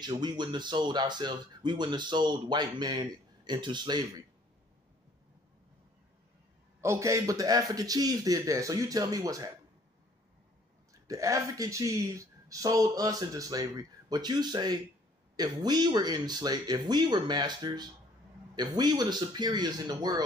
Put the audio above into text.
We wouldn't have sold ourselves. We wouldn't have sold white men into slavery. Okay, but the African chiefs did that. So you tell me what's happened. The African chiefs sold us into slavery, but you say if we were enslaved, if we were masters, if we were the superiors in the world,